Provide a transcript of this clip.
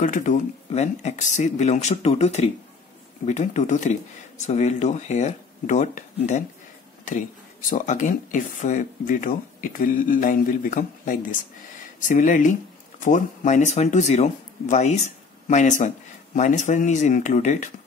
Equal to 2 when x belongs to 2 to 3, between 2 to 3. So we'll do here dot then 3. So again if we draw, it will line will become like this. Similarly, for -1 to 0, y is -1, -1 is included.